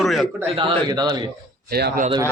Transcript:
करूयात. दादा घे, दादा घे. हे आपलं दादा.